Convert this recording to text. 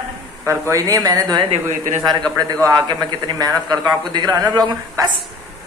पर कोई नहीं, मैंने धोए। देखो इतने सारे कपड़े, देखो आके मैं कितनी मेहनत करता हूँ, आपको दिख रहा है ना ब्लॉग में। बस।